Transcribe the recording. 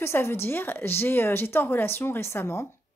Que ça veut dire? J'étais en relation récemment.